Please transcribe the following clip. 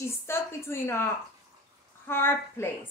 She's stuck between a hard place.